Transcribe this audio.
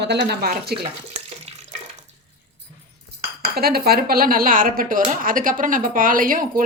முதல்ல நம்ம அரைச்சிக்கலாம். அப்போ தான் இந்த பருப்பெல்லாம் நல்லா அரைப்பட்டு வரும். அதுக்கப்புறம் நம்ம பாலையும்.